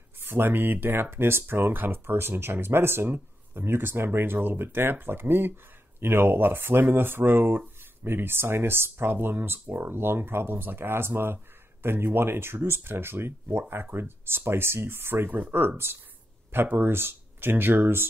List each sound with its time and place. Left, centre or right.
0.2 s speech: right